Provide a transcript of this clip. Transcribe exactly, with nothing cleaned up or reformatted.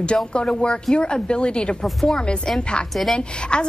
Don't go to work, your ability to perform is impacted. And as